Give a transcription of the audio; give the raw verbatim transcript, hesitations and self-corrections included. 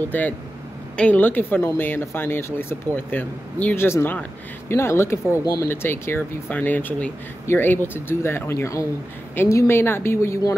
That ain't looking for no man to financially support them. You're just not. You're not looking for a woman to take care of you financially. You're able to do that on your own. And you may not be where you want.